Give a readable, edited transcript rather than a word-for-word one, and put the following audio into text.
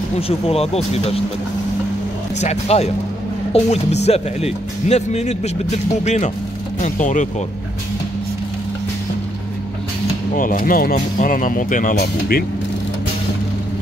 ونشوفوا la dose كيفاش تمد. 9 دقائق، طولت بزاف عليه، 9 minutes باش بدلت bobine، un temps record. Voilà، هنا رانا مونطينا la bobine.